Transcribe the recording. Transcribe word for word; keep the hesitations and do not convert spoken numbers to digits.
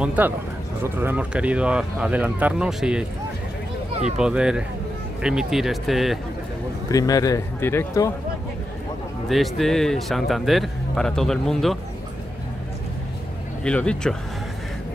Montado. Nosotros hemos querido adelantarnos y, y poder emitir este primer directo desde Santander para todo el mundo. Y lo dicho,